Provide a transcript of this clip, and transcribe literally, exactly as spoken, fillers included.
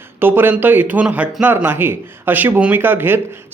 तोपर्यंत इथून हटणार नाही अशी भूमिका घेत.